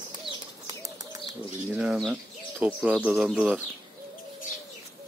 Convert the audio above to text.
Bakın yine hemen toprağa dadandılar.